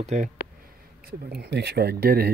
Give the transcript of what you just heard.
Thing. See if I can make sure I get it here.